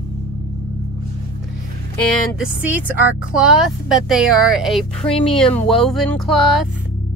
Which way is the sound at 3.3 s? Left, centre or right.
Centre.